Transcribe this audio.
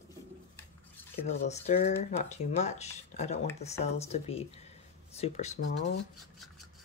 Give it a little stir, not too much. I don't want the cells to be super small.